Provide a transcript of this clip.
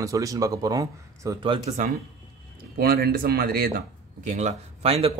Solution பார்க்க போகிறோம். So 12th some போன ரெண்டு சம் மாதிரியே தான், ஓகேங்களா? Find the